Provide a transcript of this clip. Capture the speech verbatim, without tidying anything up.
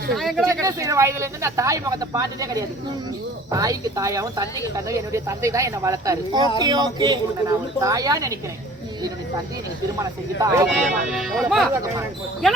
சின்ன சிறு வயதுல இருந்து நான் தாய் முகத்தை பார்த்ததே கிடையாது. தாய்க்கு தாயாவும் தந்தைக்கு தந்தை என்னுடைய தந்தை தான் என்னை வளர்த்தாரு. Okay okay. உன்னை நான் ஒரு தாயா நினைக்கிறேன். என்னுடைய தந்தையை நீங்க திருமணம் செஞ்சுதான் ஆகணும். அம்மா.